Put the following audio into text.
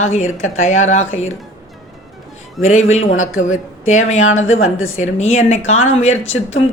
இருக்க தயாராக இரு. விரைவில் உனக்கு தேவையானது வந்து சேரும். நீ என்னை காண முயற்சித்தும்.